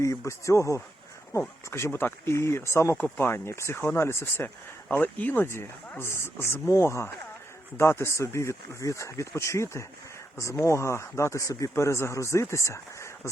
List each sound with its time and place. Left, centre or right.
0.0 s speech: left
4.4 s speech: left
11.7 s speech: left